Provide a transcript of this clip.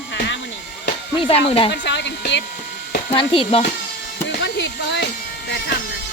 หามื้อนี้ มีไปมื้อใด วันเสาร์จัง 7 วันอาทิตย์บ่ คือวันอาทิตย์บ่เฮ้ย 8 ค่ำนะ